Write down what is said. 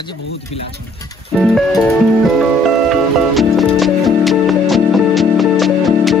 ଆଜି ବହୁତ ପିଲା ଅଛନ୍ତି।